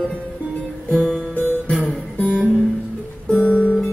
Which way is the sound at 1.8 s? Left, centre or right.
Left.